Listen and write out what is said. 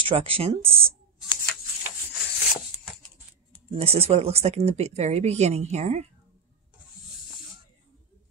Instructions. And this is what it looks like in the very beginning here.